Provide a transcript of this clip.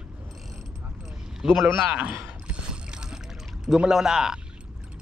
Gumalaw na. Gumalaw na.